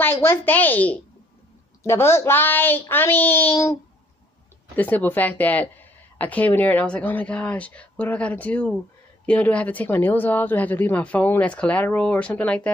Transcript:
Like, what's that? The book, like, I mean, the simple fact that I came in there and I was like, oh my gosh, what do I got to do? You know, do I have to take my nails off? Do I have to leave my phone as collateral or something like that?